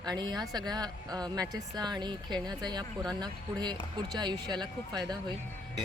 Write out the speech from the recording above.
आणि ह्या सगळ्या मॅचेसचा आणि खेळण्याचा या पोरांना पुढे पुढच्या आयुष्याला खूप फायदा होईल.